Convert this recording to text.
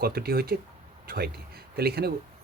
কতটি হয়েছে? 6টি। তাহলে এখানে